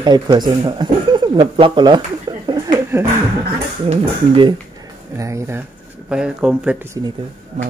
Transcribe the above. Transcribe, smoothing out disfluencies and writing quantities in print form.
Kayak bos ngeplok loh. Nggih. Nah, kita supaya komplit di sini tuh. Mau.